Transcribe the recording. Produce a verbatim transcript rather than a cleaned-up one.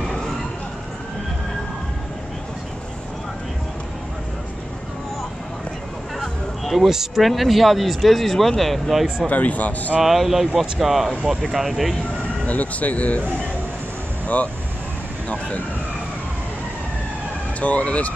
They were sprinting here, these busies, weren't they? Like, very fast. Uh, like what's got, what they're gonna do. It looks like the... Oh, nothing. Talking to this.